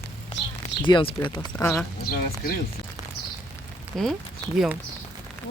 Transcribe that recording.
Где он спрятался? А, Уже раскрылся. М? Где он?